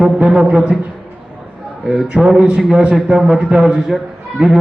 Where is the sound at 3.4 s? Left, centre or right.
Right.